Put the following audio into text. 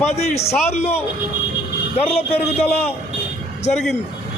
10 సార్లు ధరల పెరుగుదల జరిగింది.